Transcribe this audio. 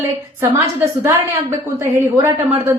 ಸಮಾಜದ ಸುಧಾರಣೆ ಆಗ್ಬೇಕು ಅಂತ ಹೇಳಿ ಹೋರಾಟ ಮಾಡಿದಂತ.